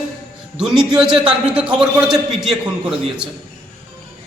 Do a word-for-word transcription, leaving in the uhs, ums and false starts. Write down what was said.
দুর্নীতি হয়েছে, তার বিরুদ্ধে খবর করেছে, পিটিয়ে খুন করে দিয়েছে।